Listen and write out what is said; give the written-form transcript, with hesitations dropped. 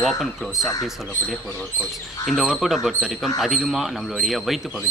Open close அப்படின்னு சொல்லக்கூடிய ஒரு ஒர்க் அவுட்ஸ். இந்த ஒர்க் அவுட்டை பொறுத்த வரைக்கும் அதிகமாக நம்மளுடைய வயிற்று பகுதி.